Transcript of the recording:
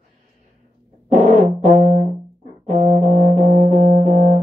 (no speech)